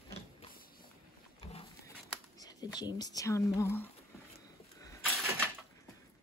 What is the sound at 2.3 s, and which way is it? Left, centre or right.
Speech, centre.